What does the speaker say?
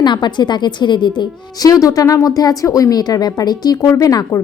না পারছে তাকে ছেড়ে দিতে। সেও দোটানার মধ্যে আছে ওই মেয়েটার ব্যাপারে, কি করবে না করবে।